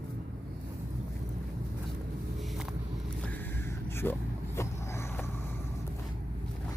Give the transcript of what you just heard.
Şu.